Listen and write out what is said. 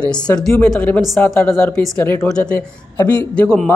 सर्दियों में तकरीबन 7-8 हज़ार रुपये इसका रेट हो जाते हैं। अभी देखो।